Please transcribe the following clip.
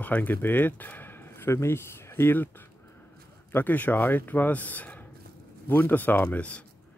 Ein Gebet für mich hielt, da geschah etwas Wundersames.